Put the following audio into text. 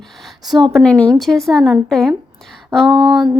so అప్పుడు నేను ఏం చేశానంటే,